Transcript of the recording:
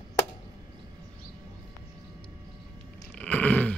(no speech)